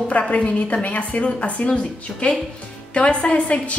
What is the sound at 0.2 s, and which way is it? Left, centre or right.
A woman's voice, left.